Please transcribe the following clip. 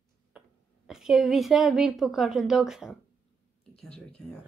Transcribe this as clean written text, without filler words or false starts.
Ska vi visa en bild på Cartoon Dog sen? Det kanske vi kan göra.